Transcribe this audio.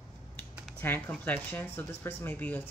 Tan complexion. So this person may be of